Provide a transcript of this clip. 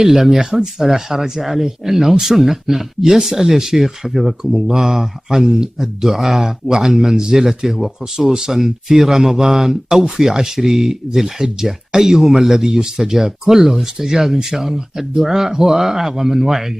إن لم يحج فلا حرج عليه، إنه سنة. نعم. يسأل يا شيخ حفظكم الله عن الدعاء وعن منزلته، وخصوصا في رمضان أو في عشر ذي الحجة، أيهما الذي يستجاب؟ كله يستجاب إن شاء الله. الدعاء هو أعظم أنواع.